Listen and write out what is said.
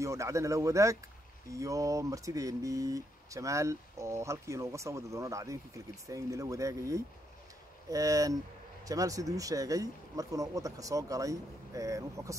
Iyo dhacdo nala wadaag iyo martideennii Jamaal oo halkii inooga soo wadi doono dhacdooyinkii kala gedistaan nala wadaagayey. Jamaal siduu sheegay, markuuna waddanka soo galay wuxuu ka.